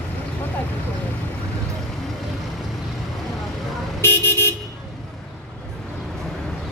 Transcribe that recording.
(no speech)